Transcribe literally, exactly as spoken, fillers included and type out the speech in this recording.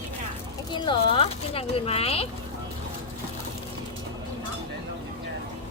ไม่กินเหรอ กินอย่างอื่นไหม